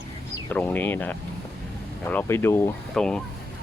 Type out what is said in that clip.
ตรงนี้นะ เดี๋ยวเราไปดูตรง